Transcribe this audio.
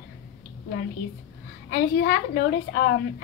One piece. And if you haven't noticed,